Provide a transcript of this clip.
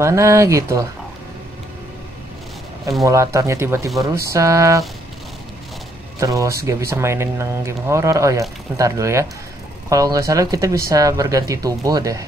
Mana gitu. Emulatornya tiba-tiba rusak. Terus gak bisa mainin yang game horror. Oh ya, ntar dulu ya. Kalau nggak salah kita bisa berganti tubuh deh.